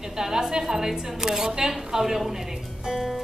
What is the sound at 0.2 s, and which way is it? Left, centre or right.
A woman's voice, right.